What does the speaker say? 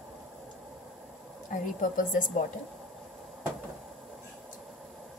I repurpose this bottle.